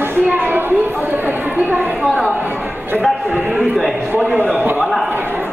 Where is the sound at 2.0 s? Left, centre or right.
Centre.